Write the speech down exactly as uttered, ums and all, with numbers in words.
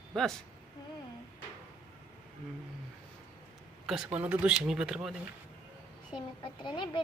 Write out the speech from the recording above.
बस. हम्म. हम्म. कसं बनवतो तू शमीपत्र पाहू दे बरं. शमीपत्र नाही.